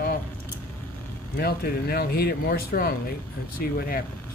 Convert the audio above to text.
All melted, and now heat it more strongly and see what happens.